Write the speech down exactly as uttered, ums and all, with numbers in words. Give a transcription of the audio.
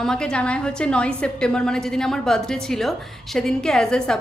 আমাকে জানায় হচ্ছে নয়ই সেপ্টেম্বর, মানে যেদিন আমার বার্থডে ছিল সেদিনকে অ্যাজ এ।